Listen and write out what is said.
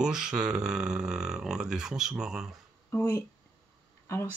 Gauche, on a des fonds sous-marins. Oui. Alors.